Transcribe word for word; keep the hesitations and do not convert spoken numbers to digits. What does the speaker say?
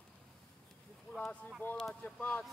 Sirkulasi bola cepat.